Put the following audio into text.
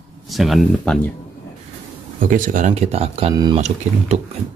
Dengan depannya. Oke, sekarang kita akan masukin untuk